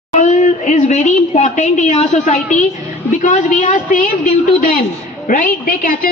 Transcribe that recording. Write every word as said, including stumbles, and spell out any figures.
Is very important in our society because we are safe due to them, right? They catch.